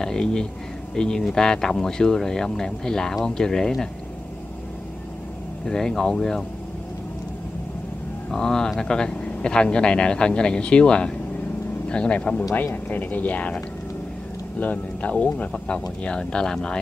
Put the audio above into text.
Y như người ta trồng hồi xưa rồi, ông này ông thấy lạ quá, ông chơi rễ nè, cái rễ ngộ ghê không? Đó, nó có cái thân chỗ này nè, cái thân chỗ này nhỏ xíu à, thân chỗ này khoảng mười mấy à, cây này cây già rồi, lên người ta uống rồi bắt đầu nhờ người ta làm lại.